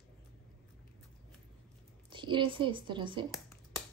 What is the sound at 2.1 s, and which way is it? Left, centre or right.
Speech, centre.